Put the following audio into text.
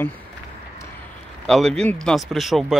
Але він до нас прийшов.